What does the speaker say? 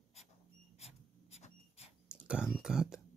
44.